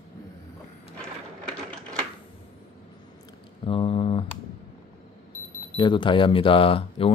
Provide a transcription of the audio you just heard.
얘도 다이아입니다.